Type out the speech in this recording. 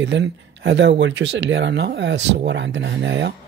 إذن هذا هو الجزء اللي رانا الصور عندنا هنايا.